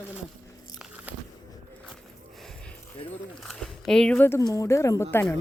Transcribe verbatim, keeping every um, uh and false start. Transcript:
എഴുപത് മൂട് റംബുട്ടാനുണ്ട്.